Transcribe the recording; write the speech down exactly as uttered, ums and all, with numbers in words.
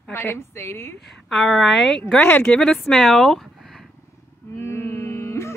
My name's Sadie. All right. Go ahead. Give it a smell. Mm.